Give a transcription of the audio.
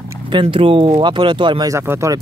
Pentru apărătoare, mai ales apărătoare.